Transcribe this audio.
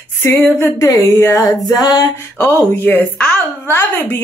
Till the day I die. Oh yes, I love it,